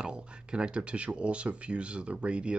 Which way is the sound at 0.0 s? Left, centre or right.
Right.